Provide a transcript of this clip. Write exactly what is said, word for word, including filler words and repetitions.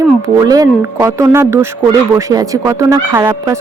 বলেন কত না দোষ করে বসে আছি, কত না খারাপ কাজ।